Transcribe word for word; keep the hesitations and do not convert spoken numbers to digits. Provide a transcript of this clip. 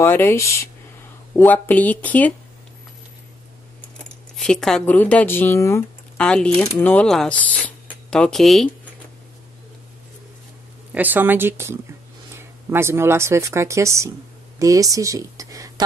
Horas o aplique ficar grudadinho ali no laço, tá ok? É só uma diquinha. Mas o meu laço vai ficar aqui assim, desse jeito. Tá?